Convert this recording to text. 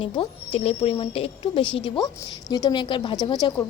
নিব। তেলের পরিমাণটা একটু বেশি দিব, যেহেতু আমি একবার ভাজা ভাজা করব।